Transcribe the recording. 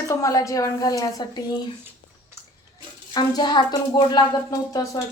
तुम्हाला जेवण घालण्यासाठी. आमच्या हातून गोड लागत नव्हतं.